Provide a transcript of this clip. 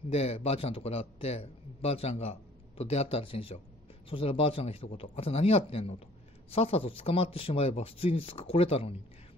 で、ばあちゃんのところで会って、ばあちゃんが、と出会ったらしいんですよ。そしたらばあちゃんが一言、あんた何やってんのと。さっさと捕まってしまえば普通に来れたのに。